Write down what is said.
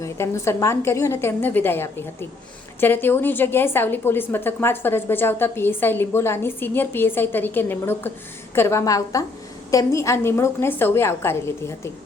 તેમનું સન્માન કર્યું અને તેમને વિદાય આપી હતી. જ્યારે તેઓની જગ્યાએ સાવલી પોલીસ મથકમાં જ ફરજ બજાવતા પીએસઆઈ લીંબોલાની સિનિયર પીએસઆઈ તરીકે નિમણૂક કરવામાં આવતા તેમની આ નિમણૂકને સૌએ આવકારી લીધી હતી.